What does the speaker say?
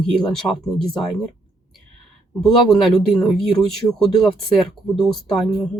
Ландшафтний дизайнер. Була вона людиною віруючою, ходила в церкву до останнього.